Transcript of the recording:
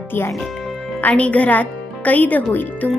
आणेल आणि घरात कैद होईल.